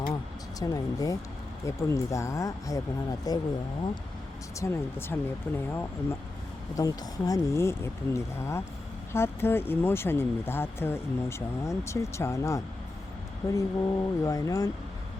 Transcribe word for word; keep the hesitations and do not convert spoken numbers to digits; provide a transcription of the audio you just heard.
칠천 원인데 예쁩니다. 하여분 하나 떼고요. 칠천 원인데 참 예쁘네요. 얼마 오동통하니 예쁩니다. 하트 이모션입니다. 하트 이모션 칠천 원. 그리고 이 아이는